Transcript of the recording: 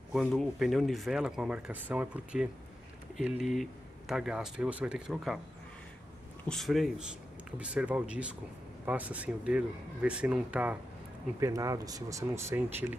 Quando o pneu nivela com a marcação é porque ele tá gasto e aí você vai ter que trocar. Os freios, observar o disco, passa assim o dedo, vê se não tá empenado, se você não sente ele.